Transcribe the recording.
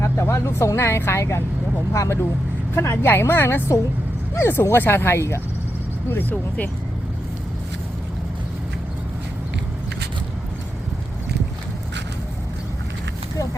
ครับแต่ว่ารูปทรงหน้าคล้ายกัน เดี๋ยวผมพามาดู ขนาดใหญ่มากนะ สูง น่าจะสูงกว่าชาไทยอีกอะ ดูดิ สูงสิ เครื่อง